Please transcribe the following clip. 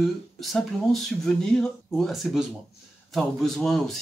De simplement subvenir à ses besoins, enfin aux besoins aussi.